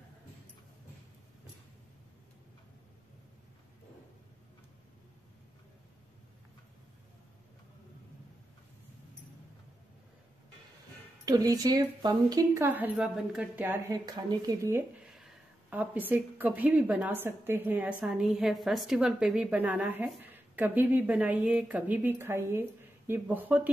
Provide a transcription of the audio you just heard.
तो लीजिए, पम्पकिन का हलवा बनकर तैयार है खाने के लिए। आप इसे कभी भी बना सकते हैं, ऐसा नहीं है फेस्टिवल पे भी बनाना है, कभी भी बनाइए, कभी भी खाइए। ये बहुत ही